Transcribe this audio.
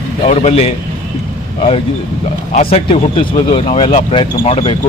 ಅವರ ಬಳಿ ಆಸಕ್ತಿ ಹುಟ್ಟಿಸುವುದು ನಾವೆಲ್ಲ ಪ್ರಯತ್ನ ಮಾಡಬೇಕು.